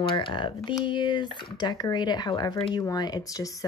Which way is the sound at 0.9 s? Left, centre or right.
Left.